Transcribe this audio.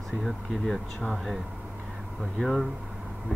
सेहत के लिए अच्छा है। Here.